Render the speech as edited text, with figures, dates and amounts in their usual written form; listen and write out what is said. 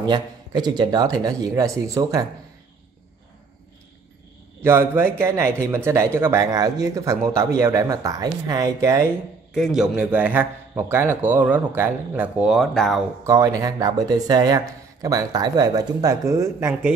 Nha. Cái chương trình đó thì nó diễn ra xuyên suốt ha. Rồi với cái này thì mình sẽ để cho các bạn ở dưới cái phần mô tả video để mà tải hai cái ứng dụng này về ha. Một cái là của Oros, một cái là của đào Coin này ha, đào BTC ha. Các bạn tải về và chúng ta cứ đăng ký.